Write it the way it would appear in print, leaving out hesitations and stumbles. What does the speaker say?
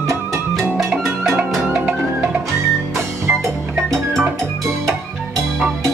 (no speech)